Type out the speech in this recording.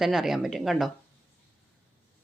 തന്നെ അറിയാൻ പറ്റും, കണ്ടോ.